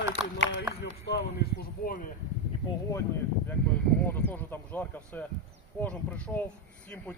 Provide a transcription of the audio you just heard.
На різні обставини, і службові, і погодні, якби погода теж там жарко, все. Кожен прийшов, всім.